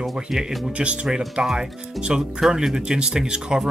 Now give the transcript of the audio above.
Over here, it would just straight up die. So currently the Ginsting is covering.